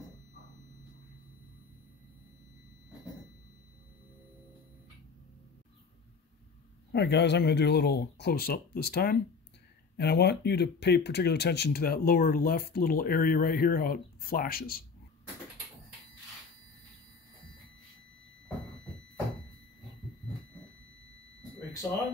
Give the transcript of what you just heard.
All right, guys, I'm going to do a little close-up this time. And I want you to pay particular attention to that lower left little area right here, how it flashes. Brakes on.